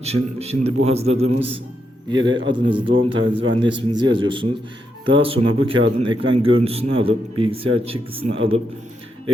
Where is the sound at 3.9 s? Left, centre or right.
Centre.